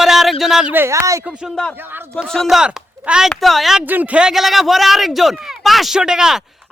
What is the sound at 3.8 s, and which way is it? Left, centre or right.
Speech, right.